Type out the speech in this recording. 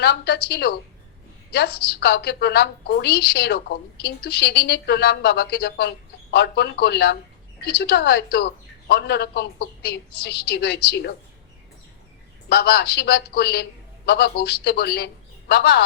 প্রণামটা ছিল জাস্ট কাউকে প্রণাম করি সেই রকম, কিন্তু সেদিনের প্রণাম বাবাকে যখন অর্পণ করলাম, কিছুটা হয়তো অন্যরকম ভক্তি সৃষ্টি হয়েছিল। বাবা আশীর্বাদ করলেন, বাবা বসতে বললেন, বাবা।